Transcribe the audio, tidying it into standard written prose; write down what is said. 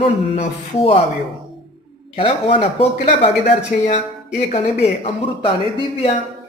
નફો આવ્યો. ખ્યાલ? હવે નફો કેટલા ભાગીદાર છે અહીંયા? 1 અને 2, અમૃતા અને દિવ્યા.